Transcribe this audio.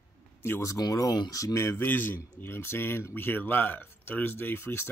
Yo, what's going on? It's your man Vision. You know what I'm saying? We here live. Thursday Freestyle.